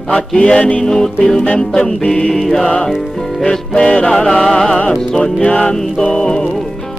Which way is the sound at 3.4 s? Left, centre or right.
Left.